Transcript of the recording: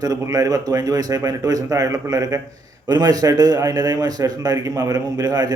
ചെറു പിള്ളേർ 10-15 വയസ്സായി 18 വയസ്സിന് താഴെയുള്ള പിള്ളേരൊക്കെ ഒരു മജിസ്ട്രേറ്റ് അതിന്റേതായ മജിസ്ട്രേറ്റ് ഉണ്ടായിരിക്കും. അവരെ മുമ്പിൽ.